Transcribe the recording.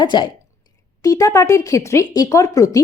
যায়। তিতা পাটের ক্ষেত্রে একর প্রতি।